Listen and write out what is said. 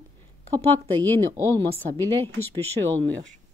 Kapak da yeni olmasa bile hiçbir şey olmuyor.